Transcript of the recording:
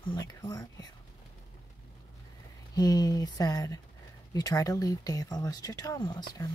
I'm like, who are you? He said, you tried to leave Dave, I lost your child molester. I'm